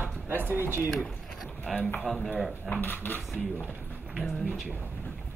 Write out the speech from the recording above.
Nice to meet you. I'm founder and group CEO. Nice to meet you.